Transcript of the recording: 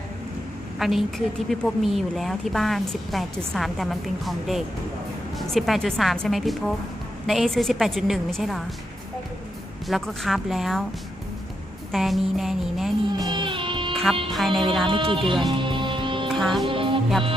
อันนี้คือที่พี่ภพมีอยู่แล้วที่บ้าน 18.3 แต่มันเป็นของเด็ก 18.3 ใช่ไหมพี่ภพนายเอซื้อ 18.1 ไม่ใช่เหรอ แล้วก็คับแล้ว แต่นี่แน่นี่แน่นี่แน่ ครับภายในเวลาไม่กี่เดือน ครับอย่า